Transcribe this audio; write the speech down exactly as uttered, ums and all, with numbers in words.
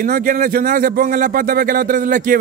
Si no quieren lesionarse, pongan la pata para que la otra se la quiebre.